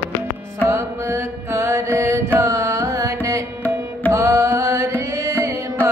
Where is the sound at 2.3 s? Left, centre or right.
Right.